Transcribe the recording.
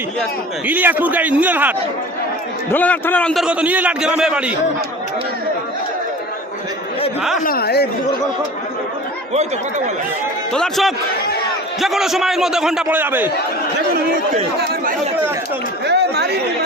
ইলিয়াসপুর নীলেরহাট, ঢোলাহাট থানার অন্তর্গত নীলেরহাট গ্রামে বাড়ি। হ্যাঁ? তো দর্শক, যে কোনো সময়ের মধ্যে ঘন্টা পড়ে যাবে।